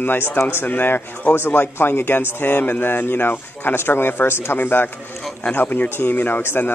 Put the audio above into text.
Nice dunks in there. What was it like playing against him and then, you know, kind of struggling at first and coming back and helping your team, you know, extend